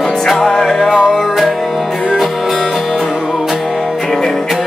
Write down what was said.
But I already knew it had.